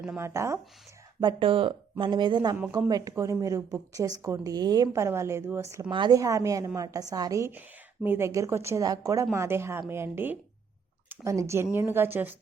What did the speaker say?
అనమాట. బట్ మన మీద నమ్మకం పెట్టుకొని మీరు బుక్ చేసుకోండి, ఏం పర్వాలేదు. అసలు మాదే హామీ అనమాట. సారీ మీ దగ్గరకు వచ్చేదాకా కూడా మాదే హామీ అండి. మనం జెన్యున్గా.